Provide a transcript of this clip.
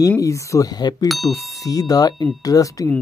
Team is so happy to see the interest in